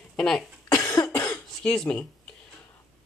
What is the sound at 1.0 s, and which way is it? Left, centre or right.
Cough, left.